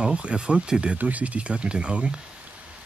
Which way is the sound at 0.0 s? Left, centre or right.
Right.